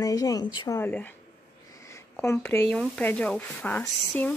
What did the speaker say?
Né, gente? Olha. Comprei um pé de alface.